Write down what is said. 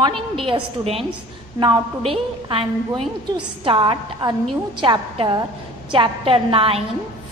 Morning, dear students. Now today I am going to start a new chapter, chapter 9,